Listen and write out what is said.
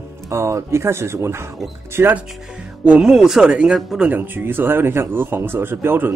一开始是我其他我目测的应该不能讲橘色，它有点像鹅黄色，是标准。